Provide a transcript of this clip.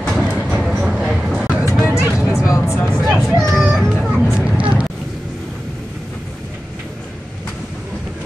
That was my intention as well at the start of the week. I was like, I'm gonna do nothing this weekend.